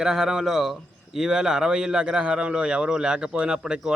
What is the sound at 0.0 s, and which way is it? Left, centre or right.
Speech, centre.